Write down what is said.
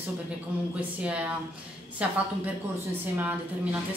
Perché comunque si è fatto un percorso insieme a determinate